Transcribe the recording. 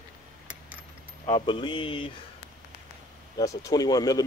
I believe that's a 21 millimeter.